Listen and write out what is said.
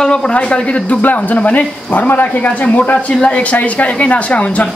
पठाएका अलिकति दुब्ला हुन्छन् भने घरमा राखेका चाहिँ मोटा चिल्ला एक साइजका एकै नासका हुन्छन्।